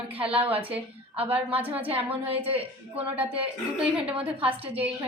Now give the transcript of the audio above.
খেলাও আছে। আবার মাঝে মাঝে এমন হয় যে কোনোটাতে দুটো ইভেন্টের মধ্যে ফার্স্টে যে ইভেন্ট।